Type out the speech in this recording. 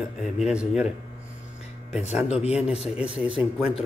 Miren, señores, pensando bien ese encuentro.